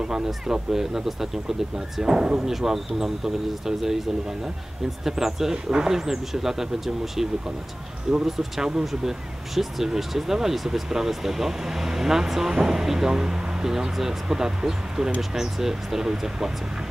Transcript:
Stropy nad ostatnią kondygnacją, również ławy fundamentowe nie zostały zaizolowane, więc te prace również w najbliższych latach będziemy musieli wykonać. I po prostu chciałbym, żeby wszyscy w mieście zdawali sobie sprawę z tego, na co idą pieniądze z podatków, które mieszkańcy w Starachowicach płacą.